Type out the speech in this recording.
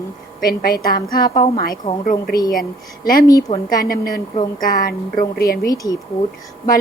เป็นไปตามค่าเป้าหมายของโรงเรียน และมีผลการดำเนินโครงการโรงเรียนวิถีพุทธบรร